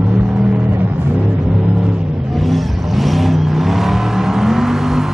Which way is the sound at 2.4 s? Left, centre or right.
Centre.